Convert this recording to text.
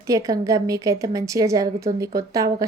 ప్రత్యేకంగా మీకైతే మంచిగా జరుగుతుంది. కొత్త అవకాశం.